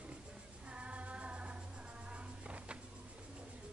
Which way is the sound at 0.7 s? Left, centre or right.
Right.